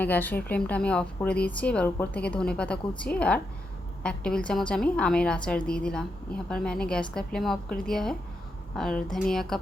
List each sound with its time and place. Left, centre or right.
0.0 s a woman's voice: centre